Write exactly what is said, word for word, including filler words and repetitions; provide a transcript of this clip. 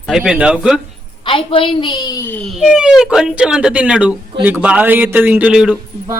అయిపోయిందా ఉగ్గు? అయిపోయింది. కొంచెం అంత తిన్నాడు, నీకు బాగా చేస్తే తింటలేడు.